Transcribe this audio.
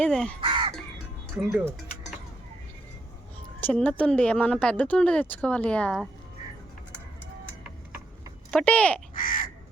ఇదే. తుండు. చిన్న తుండి, మనం పెద్ద తుండు తెచ్చుకోవాలి. పొట్టే.